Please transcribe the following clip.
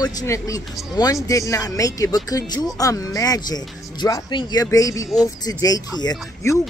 Unfortunately, one did not make it, but could you imagine dropping your baby off to daycare? You